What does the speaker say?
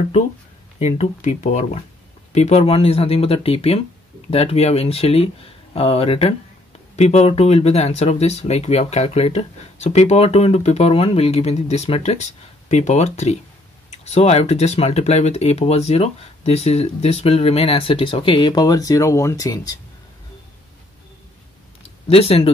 2 into P power 1. P power 1 is nothing but the TPM that we have initially written. P power 2 will be the answer of this, like we have calculated. So P power 2 into P power 1 will give me this matrix P power 3. So I have to just multiply with A power 0. This will remain as it is. Okay, A power 0 won't change. This into